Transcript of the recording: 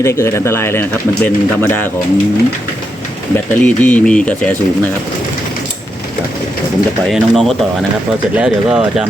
ได้เกิดอันตรายเลยนะครับ มันเป็นธรรมดาของ แบตเตอรี่ที่มีกระแสสูงนะครับ ครับเดี๋ยวผมจะปล่อยให้น้องๆเขาต่อนะครับพอเสร็จแล้วเดี๋ยวก็จะ